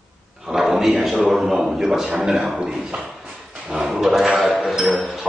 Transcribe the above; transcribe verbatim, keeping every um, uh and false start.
好了，我们演示的过程中，我们就把前面的两个固定一下。啊，如果大家要是。